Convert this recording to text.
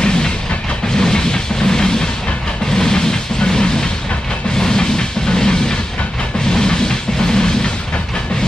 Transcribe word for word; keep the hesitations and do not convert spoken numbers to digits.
(no speech)